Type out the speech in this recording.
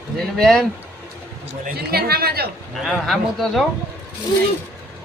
જીનબેન. જીનબેન, હામાં જો. હામું તો જો.